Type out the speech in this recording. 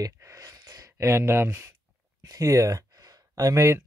And yeah, I made